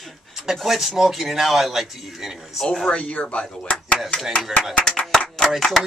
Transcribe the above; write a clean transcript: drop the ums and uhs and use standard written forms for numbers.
I quit smoking and now I like to eat anyways. Over a year, by the way. Yes, thank you very much. All right, so we.